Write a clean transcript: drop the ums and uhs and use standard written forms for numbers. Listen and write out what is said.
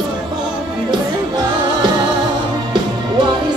What is